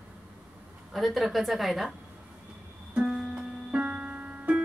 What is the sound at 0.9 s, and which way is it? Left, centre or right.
A woman's voice, centre.